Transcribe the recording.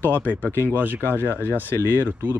Top aí, pra quem gosta de carro de acelero, tudo.